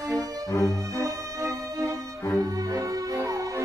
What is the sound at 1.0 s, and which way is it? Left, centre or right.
Music, right.